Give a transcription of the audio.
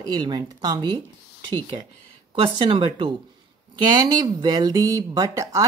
Ailment, تاں وی ٹھیک ہے۔ Question number 2، can a wealthy but